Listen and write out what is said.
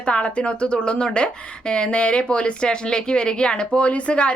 താളത്തിനൊത്ത് തുള്ളുന്നുണ്ട്. നേരെ പോലീസ് സ്റ്റേഷനിലേക്ക് വരികയാണ്. പോലീസുകാർ.